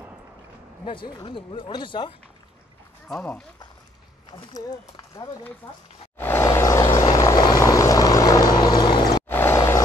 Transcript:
என்னாச்சு? உடஞ்சிச்சா? ஆமாம். அடிச்சு டேமேஜ் ஆயிடுச்சா?